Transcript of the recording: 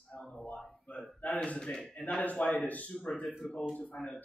I don't know why, but that is the thing. And that is why it is super difficult to find a